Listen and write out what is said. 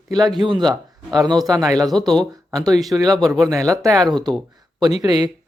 तिला घेऊन जा. अर्णवचा नाईलाज होतो आणि तो ईश्वरीला बरोबर न्यायला तयार होतो. पण इकडे.